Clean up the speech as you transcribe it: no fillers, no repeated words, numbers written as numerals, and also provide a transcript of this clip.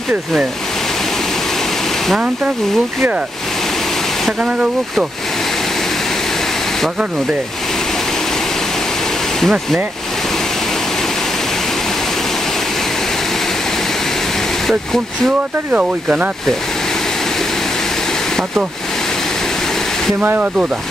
ですね、なんとなく動きが、魚が動くとわかるので、いますね。この中央あたりが多いかなって。あと手前はどうだ。